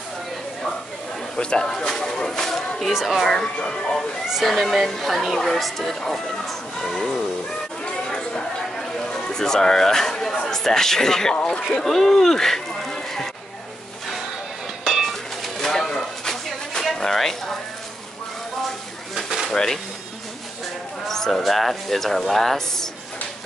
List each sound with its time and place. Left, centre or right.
1.3 s speech: left
2.9 s speech: centre
3.3 s speech: centre
4.3 s speech: centre
7.8 s a sound: left
11.8 s speech: centre
14.9 s dishes: centre
16.9 s a sound: centre
19.1 s pigeon: centre
19.5 s speech: centre
21.1 s speech: centre